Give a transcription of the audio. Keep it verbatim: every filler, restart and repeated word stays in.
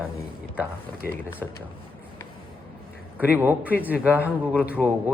있다, 이렇게 얘기를 했었죠. 그리고 프리즈가 한국으로 들어오고.